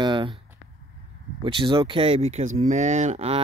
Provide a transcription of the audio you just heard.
Which is okay because, man,